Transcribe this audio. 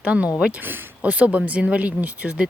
Становить особам з інвалідністю з